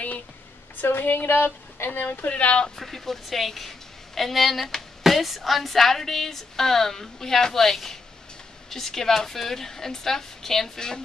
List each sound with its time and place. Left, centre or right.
0.7 s a woman's voice: left
1.9 s a woman's voice: left
2.8 s a woman's voice: centre